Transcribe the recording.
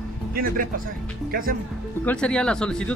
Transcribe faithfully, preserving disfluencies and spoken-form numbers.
Tiene tres pasajes. ¿Qué hacemos? ¿Cuál sería la solicitud?